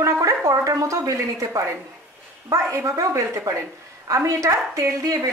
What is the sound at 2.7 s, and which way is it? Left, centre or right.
A woman's voice, right.